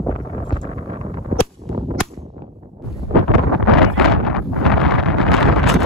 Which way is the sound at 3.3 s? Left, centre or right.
Centre.